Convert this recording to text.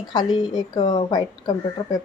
खाली एक white computer paper.